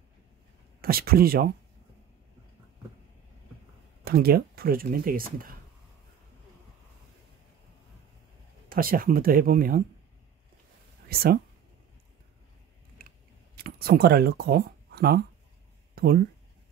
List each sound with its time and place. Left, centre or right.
0.7 s speech: right
4.0 s speech: right
8.6 s speech: right
11.1 s speech: right
13.6 s speech: right
15.9 s a sound: right